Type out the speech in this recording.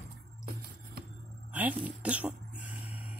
I haven't, this one.